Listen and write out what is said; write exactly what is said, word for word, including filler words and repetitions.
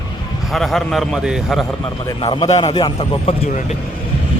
హర హర నర్మదే, హర హర నర్మదే. నర్మదా నది అంత గొప్పది చూడండి.